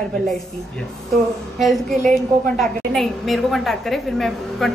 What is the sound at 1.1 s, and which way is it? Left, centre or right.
A woman's voice, centre.